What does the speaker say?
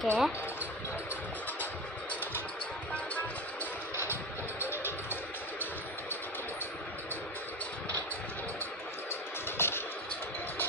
Okay.